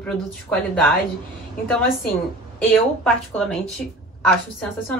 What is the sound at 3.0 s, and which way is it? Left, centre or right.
Speech, centre.